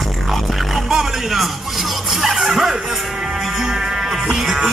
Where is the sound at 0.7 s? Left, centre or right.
Centre.